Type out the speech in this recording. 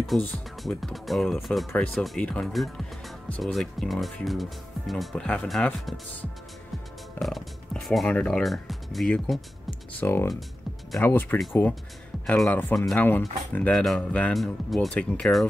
Vehicles for the price of 800. So it was like, you know, if you put half and half, it's a $400 vehicle. So that was pretty cool. Had a lot of fun in that one, in that van, well taken care of.